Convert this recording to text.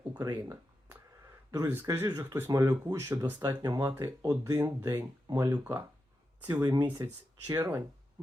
Україна. Друзі, скажіть же хтось малюку, що достатньо мати один день малюка. Цілий місяць червень.